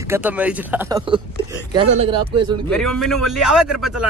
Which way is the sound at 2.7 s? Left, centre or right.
Centre.